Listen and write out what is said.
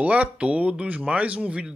Olá a todos, mais um vídeo.